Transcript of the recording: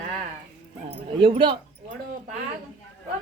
ఎప్పుడో.